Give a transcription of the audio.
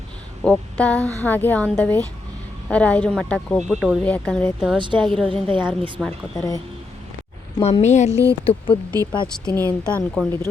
ಹೋಗ್ತಾ ಹಾಗೆ on the way ರಾಯರು ಮಠಕ್ಕೆ ಹೋಗ್ಬಿಟ್ಟು ಹೋದ್ವಿ. ಯಾಕಂದರೆ ಥರ್ಸ್ಡೇ ಆಗಿರೋದ್ರಿಂದ ಯಾರು ಮಿಸ್ ಮಾಡ್ಕೋತಾರೆ. ಮಮ್ಮಿ ಅಲ್ಲಿ ತುಪ್ಪದ ದೀಪ ಹಚ್ತೀನಿ ಅಂತ ಅಂದ್ಕೊಂಡಿದ್ರು.